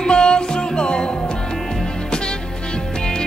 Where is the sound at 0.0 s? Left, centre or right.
Centre.